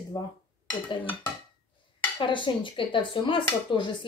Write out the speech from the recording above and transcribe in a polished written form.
Два. Вот они. Хорошенечко это все масло тоже.